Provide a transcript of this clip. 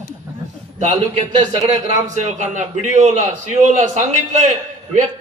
तालुक्यातल्या सगळ्या ग्रामसेवकांना, बीडीओला, सीओला सांगितलंय.